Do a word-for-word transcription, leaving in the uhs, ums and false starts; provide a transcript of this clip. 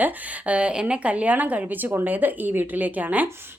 എന്നെ കല്യാണം കഴിപ്പിച്ച് കൊണ്ടുപോയത് ഈ വീട്ടിലേക്കാണ്.